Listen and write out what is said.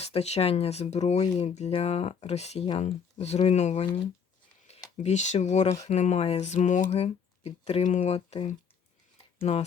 Постачання зброї для росіян зруйновані. Більше ворог не має змоги підтримувати нас.